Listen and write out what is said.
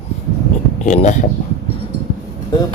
เห็นนะครับ